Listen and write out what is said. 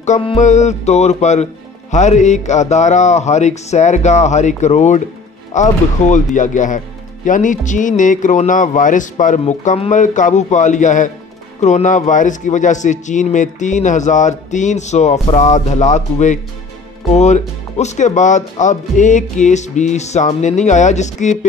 मुकम्मल तौर पर हर एक अदारा, हर एक सैरगाह, हर एक रोड अब खोल दिया गया है। यानी चीन ने कोरोना वायरस पर मुकम्मल काबू पा लिया है। कोरोना वायरस की वजह से चीन में 3,300 अफराद हलाक हुए और उसके बाद अब एक केस भी सामने नहीं आया जिसकी।